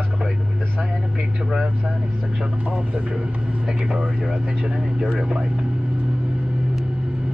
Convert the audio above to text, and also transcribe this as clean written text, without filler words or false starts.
Comply with the sign, pictograms and instruction of the crew. Thank you for your attention and enjoy your flight.